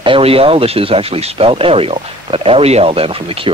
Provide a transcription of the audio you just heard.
Ariel, this is actually spelled Ariel, but Ariel then from The Cure.